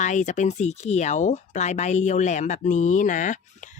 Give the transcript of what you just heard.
จะเป็นสีเขียว ปลายใบเรียวแหลมแบบนี้นะ